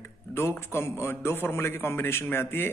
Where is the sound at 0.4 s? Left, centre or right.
Left.